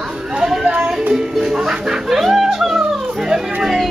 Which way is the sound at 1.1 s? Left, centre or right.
Centre.